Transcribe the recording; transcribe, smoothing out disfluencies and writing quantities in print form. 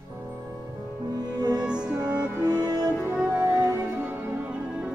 Mist of.